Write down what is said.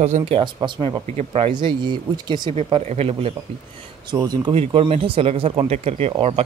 के आसपास में पपी के प्राइस है। ये with KC paper available है पपी। सो जिनको भी रिक्वायरमेंट है, सेलर के साथ कॉन्टैक्ट करके और।